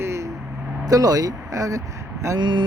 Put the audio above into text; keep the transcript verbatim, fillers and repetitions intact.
Tuloy ang, ang.